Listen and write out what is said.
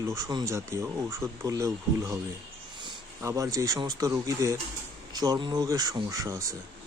Lotion জাতীয় ঔষধ বললেও ভুল হবে। আবার যেই সমস্ত রোগীদের চর্মরোগের সমস্যা আছে।